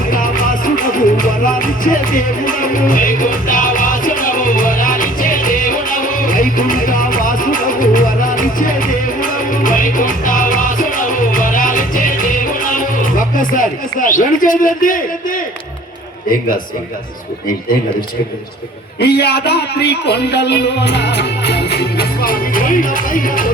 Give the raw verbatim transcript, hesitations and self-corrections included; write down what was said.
వాసుడవు, వరాలిచ్చే దేవుడవు. వైకుంఠవాసుడవు, వరాలిచ్చే దేవుడవు. వైకుంఠ వాసుడవు, వరాలిచ్చే దేవుడవు. వైకుంఠవాసుడవు, వరాలిచ్చే దేవుడవు. ఒక్కసారి రెండు చేతులు ఎత్తి. ఏం కాదు స్వామి, ఏం- ఏం కాదు, విడిచిపెట్టు. ఈ యాదాద్రి కొండల్లోన నరసింహస్వామి కొండపైన.